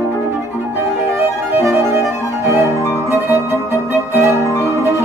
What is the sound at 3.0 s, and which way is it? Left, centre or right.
Music, right.